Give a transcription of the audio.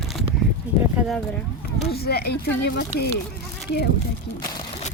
Abracadabra. Boże, ej, tu nie ma tych szkieł takich.